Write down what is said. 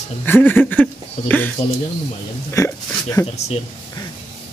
Satu dua follow-nya kan lumayan tuh. Di after.